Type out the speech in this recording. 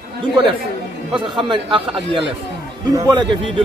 Duñ ko def parce que xam nañ àq ak yelleef. Duñu boole fii di.